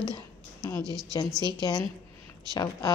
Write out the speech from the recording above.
This John Siken. Shout out.